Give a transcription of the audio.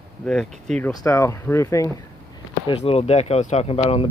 The cathedral style roofing. There's a little deck I was talking about on the